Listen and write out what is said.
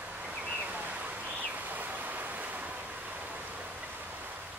(no speech)